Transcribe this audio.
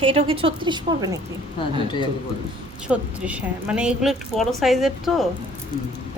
এটাও কি 36 পড়বে নাকি? হ্যাঁ, দুটোই একই পড়বে। 36, হ্যাঁ, মানে এগুলো একটু বড় সাইজের তো।